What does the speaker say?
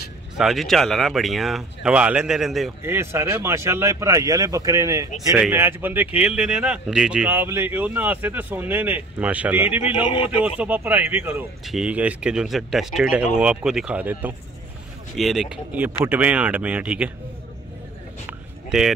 साहब जी, झालरां बड़ियां, हवा लेंदे रहंदे हो? ਇਹ ਸਰ ਮਾਸ਼ਾਅੱਲਾ ਇਹ ਭਰਾਈ ਵਾਲੇ ਬੱਕਰੇ ਨੇ, ਜਿਹੜੇ ਮੈਚ ਬੰਦੇ ਖੇਲਦੇ ਨੇ ਨਾ, ਮੁਕਾਬਲੇ, ਇਹ ਉਹਨਾਂ ਵਾਸਤੇ ਤੇ ਸੋਨੇ ਨੇ। माशाल्लाह। ਲੀਡ ਵੀ ਲਵੋ ਤੇ ਉਸ ਤੋਂ ਬਾਅਦ ਭਰਾਈ ਵੀ ਕਰੋ। ठीक है, इसके जो से टेस्टेड है वो आपको दिखा देता हूँ। ये देख, ये फुटवे आड़ में है, ठीक है। ते।